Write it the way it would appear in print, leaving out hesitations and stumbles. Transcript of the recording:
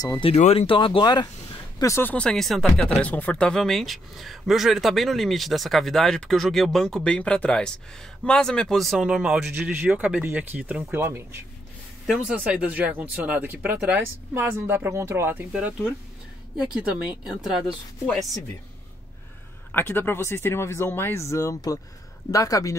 Anterior, então agora pessoas conseguem sentar aqui atrás confortavelmente. Meu joelho está bem no limite dessa cavidade porque eu joguei o banco bem para trás. Mas a minha posição normal de dirigir eu caberia aqui tranquilamente. Temos as saídas de ar-condicionado aqui para trás, mas não dá para controlar a temperatura. E aqui também entradas USB. Aqui dá para vocês terem uma visão mais ampla da cabine.